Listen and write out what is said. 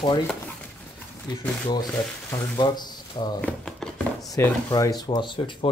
If it goes at $100, sale price was